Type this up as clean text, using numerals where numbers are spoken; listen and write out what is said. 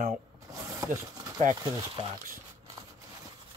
Now, just back to this box.